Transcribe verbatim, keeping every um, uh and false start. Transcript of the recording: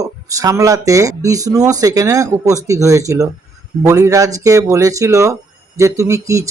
সামলাতে বিষ্ণুও সেখানে উপস্থিত হয়েছিল। বলিরাজকে বলেছিল যে তুমি কি।